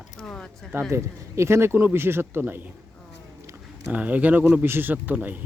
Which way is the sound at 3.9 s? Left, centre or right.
Right.